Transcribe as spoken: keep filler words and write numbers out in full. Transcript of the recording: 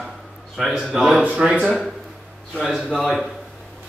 Straight as a A little straighter. Straight as a die.